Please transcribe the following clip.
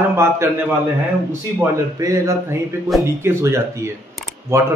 हम बात करने वाले हैं उसी बॉयलर पे अगर कहीं पे कोई लीकेज हो जाती है, वाटर।